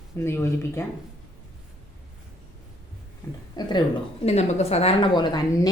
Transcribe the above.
ഒന്ന് യോജിപ്പിക്കാം. ഇത്രയേ ഉള്ളൂ. ഇനി നമുക്ക് സാധാരണ പോലെ തന്നെ.